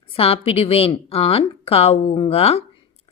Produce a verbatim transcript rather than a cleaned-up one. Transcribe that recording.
சாப்பிடுவேன் ஆண், காவுங்கா.